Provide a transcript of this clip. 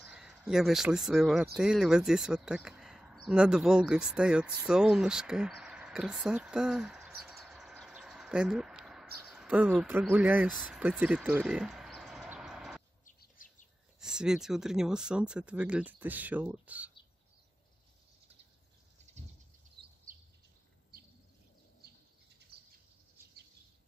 Я вышла из своего отеля. Вот здесь вот так над Волгой встает солнышко. Красота. Пойду прогуляюсь по территории. В свете утреннего солнца это выглядит еще лучше.